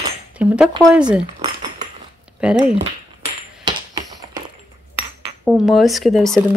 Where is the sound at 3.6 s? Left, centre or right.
Centre.